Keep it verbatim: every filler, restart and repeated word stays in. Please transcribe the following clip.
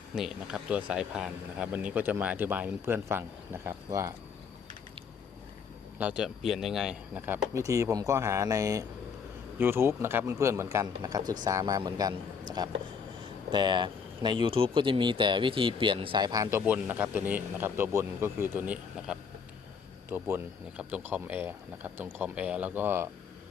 นี่นะครับตัวสายพานนะครับ วันนี้ก็จะมาอธิบายเพื่อนๆฟังนะครับว่า เราจะเปลี่ยนยังไงนะครับ วิธีผมก็หาใน YouTube นะครับเพื่อนๆเหมือนกันนะครับ ศึกษามาเหมือนกันนะครับ แต่ใน YouTube ก็จะมีแต่วิธีเปลี่ยนสายพานตัวบนนะครับ ตัวนี้นะครับตัวบนก็คือตัวนี้นะครับ ตัวบนนี่ครับตรงคอมแอร์นะครับตรงคอมแอร์แล้วก็